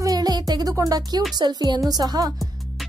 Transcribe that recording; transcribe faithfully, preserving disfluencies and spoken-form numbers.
ವೇಳೆ ತೆಗೆದುಕೊಂಡ ಕ್ಯೂಟ್ ಸೆಲ್ಫಿಯನ್ನು ಸಹ.